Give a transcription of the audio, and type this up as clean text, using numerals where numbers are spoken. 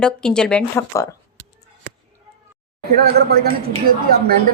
કિંજલબેન ઠક્કર. ખેડા નગરપાલિકાની ચૂંટણી હતી, આપ મેન્ડેટ.